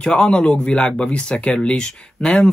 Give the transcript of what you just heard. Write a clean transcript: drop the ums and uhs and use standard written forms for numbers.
Analóg világba visszakerül is, nem.